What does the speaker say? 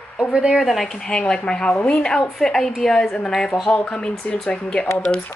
Over there, then I can hang like my Halloween outfit ideas, and then I have a haul coming soon so I can get all those.